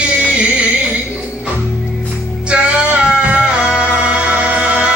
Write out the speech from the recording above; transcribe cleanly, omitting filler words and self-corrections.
Down.